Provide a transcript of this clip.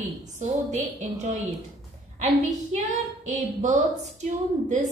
So they enjoy it. And we hear a bird's tune this.